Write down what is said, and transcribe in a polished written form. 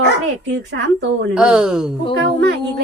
อกเลขถืกสามโตนั่น เออ ผู้เก่ามาอีกแล